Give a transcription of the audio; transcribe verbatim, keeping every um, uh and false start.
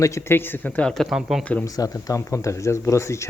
Buradaki tek sıkıntı arka tampon kırmızı, zaten tampon takacağız. Burası içeride.